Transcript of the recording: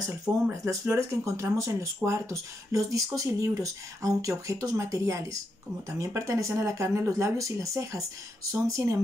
Alfombras, las flores que encontramos en los cuartos, los discos y libros, aunque objetos materiales, como también pertenecen a la carne los labios y las cejas, son sin